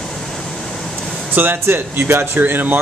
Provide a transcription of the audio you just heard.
So that's it. You've got your